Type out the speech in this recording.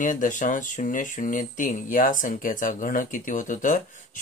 0.003 या संख्येचा घन किती होतो तर?